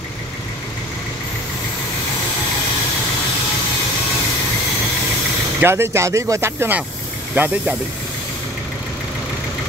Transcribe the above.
Chờ tí coi tắt chỗ nào. Chờ tí.